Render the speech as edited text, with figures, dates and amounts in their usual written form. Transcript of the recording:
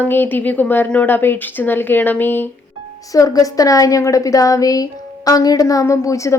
അങ്ങേ ദിവ്യകുമാരനോട് അപേക്ഷിച്ചു നൽകണമേ. സ്വർഗസ്ഥനായ ഞങ്ങളുടെ പിതാവേ, അങ്ങയുടെ നാമം പൂജിതമാകണമേ.